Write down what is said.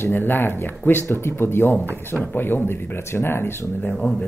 Nell'aria questo tipo di onde, che sono poi onde vibrazionali, sono le onde